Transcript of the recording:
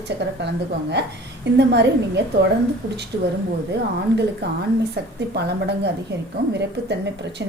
சர்க்கரை கலந்துக்கோங்க. இந்த மாதிரி நீங்கள் தொடர்ந்து குடிச்சிட்டு வரும்போது ஆண்களுக்கு ஆண்மை சக்தி பல மடங்கு அதிகரிக்கும். விரைப்புத்தன்மை பிரச்சனை.